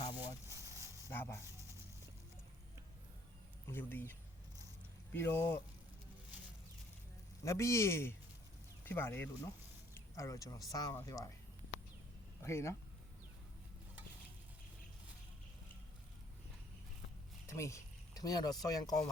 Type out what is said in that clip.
ပေါ်လာပါ ငရုတ်သီး ပြီးတော့ ငပိရည်ဖြစ်ပါတယ်လို့နော်။ အဲ့တော့ ကျွန်တော်စားမှာဖြစ်ပါတယ်။ အိုကေနော်။ ထမင်းကတော့ စောက်ရမ်းကောင်းပါ။